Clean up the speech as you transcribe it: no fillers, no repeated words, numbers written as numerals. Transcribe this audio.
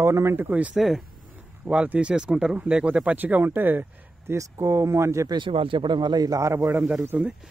గవర్నమెంట్కు ఇస్తే వాళ్ళు తీసేసుకుంటారు, లేకపోతే పచ్చిగా ఉంటే తీసుకోము అని చెప్పేసి వాళ్ళు చెప్పడం వల్ల ఇలా ఆరబోయడం జరుగుతుంది.